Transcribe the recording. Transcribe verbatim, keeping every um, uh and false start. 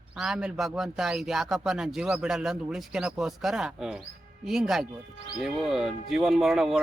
ಆಮೇಲೆ ಭಗವಂತ ಇದು ಯಾಕಪ್ಪ ನನ್ನ ಜೀವ ಬಿಡಲ್ಲ ಅಂದು ಉಳಿಸ್ಕೊಳಕ್ಕೋಸ್ಕರ ಹ್ಮ್. ಹಿಂಗಾಗಿ ಹೋದ್ವಿ. ನೀವು ಜೀವನ್ ಮರಣ.